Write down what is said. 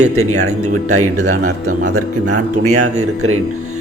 நீ அடைந்து விட்டாய் என்றுதான் அர்த்தம். அதற்கு நான் துணையாக இருக்கிறேன்.